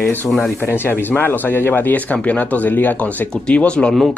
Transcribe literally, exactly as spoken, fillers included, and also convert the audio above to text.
Es una diferencia abismal, o sea, ya lleva diez campeonatos de liga consecutivos, lo nunca